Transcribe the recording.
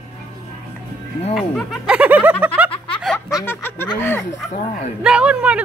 No. We gotta use the side. That one might have.